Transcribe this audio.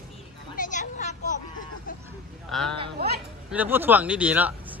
แม่ยังหากบ มีแต่ผู้ถ่วงดีๆ เนาะ